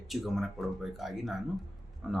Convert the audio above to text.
ಹೆಚ್ಚು ಗಮನ ಕೊಡಬೇಕಾಗಿ ನಾನು.